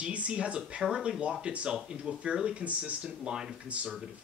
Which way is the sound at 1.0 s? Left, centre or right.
Right.